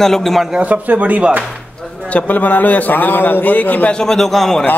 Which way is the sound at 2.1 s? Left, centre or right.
Left.